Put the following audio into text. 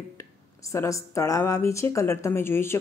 સરસ તળાવ આવી છે. કલર તમે જોઈ શકો.